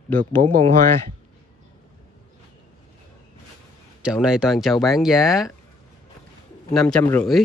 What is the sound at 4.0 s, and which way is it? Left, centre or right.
Speech, centre.